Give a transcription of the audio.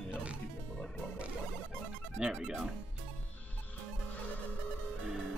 You know, people were like, blah, blah, blah, blah, blah. There we go.